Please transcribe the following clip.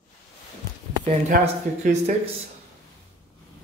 Fantastic acoustics.